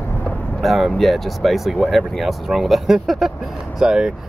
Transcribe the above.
Yeah, just basically what everything else is wrong with it. So.